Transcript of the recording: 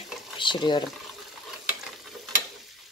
Pişiriyorum.